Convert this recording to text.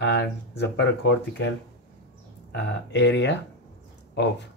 And the paracortical area of